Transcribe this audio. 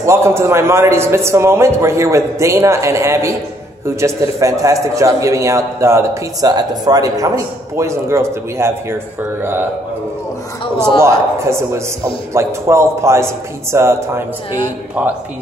Welcome to the Maimonides Mitzvah Moment. We're here with Dana and Abby, who just did a fantastic job giving out the pizza at the Friday. How many boys and girls did we have here for? It was a lot, because it was like 12 pies of pizza times 8 pot.